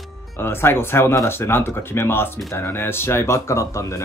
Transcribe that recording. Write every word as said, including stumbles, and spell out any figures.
最後サヨナラしてなんとか決めますみたいなね、試合ばっかだったんでね。